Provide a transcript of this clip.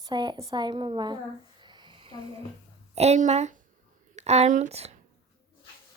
Sayma var. Ha, tamam. Elma, armut.